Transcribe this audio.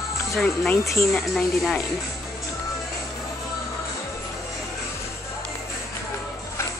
These are $19.99.